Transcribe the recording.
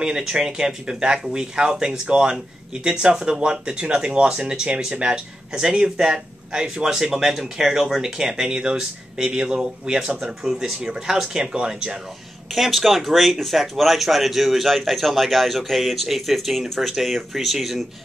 Into training camp, you've been back a week. How have things gone? You did suffer the 2-0 loss in the championship match. Has any of that, if you want to say momentum, carried over into camp? Any of those, maybe a little, we have something to prove this year, but how's camp gone in general? Camp's gone great. In fact, what I try to do is I tell my guys, okay, it's 8:15, the first day of preseason.